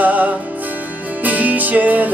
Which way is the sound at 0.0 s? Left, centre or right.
Right.